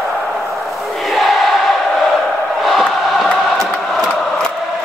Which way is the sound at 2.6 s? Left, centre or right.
Centre.